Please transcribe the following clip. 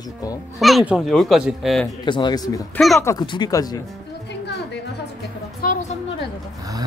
줄 거. 선배님 저 여기까지 예, 계산하겠습니다. 탱가 아까 그 두 개까지. 그거 탱가 내가 사줄게. 그럼 서로 선물해줘서.